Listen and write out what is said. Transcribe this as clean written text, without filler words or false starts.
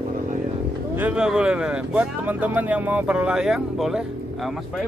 Ya boleh, boleh. Buat teman-teman yang mau paralayang boleh. Mas Bayu.